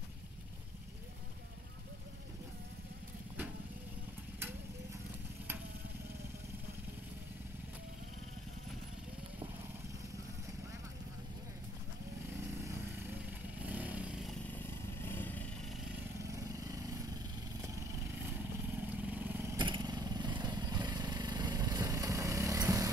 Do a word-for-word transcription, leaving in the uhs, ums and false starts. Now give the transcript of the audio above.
(no speech)